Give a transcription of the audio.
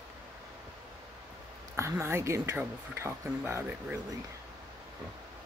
I might get in trouble for talking about it, really.